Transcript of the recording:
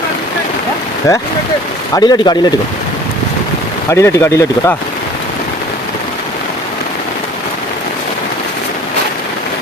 അടിയിലെട്ടിക്കോ, അടിയിലെട്ടിക്കോ, അടിയിലെട്ടിക്കോ, അടിയിലെട്ടിക്കോട്ടാ.